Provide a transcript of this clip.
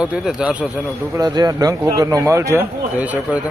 આવતી છે 400 6નો ટુકડા છે, ડંક વગરનો માલ છે, જોઈ શકો છો.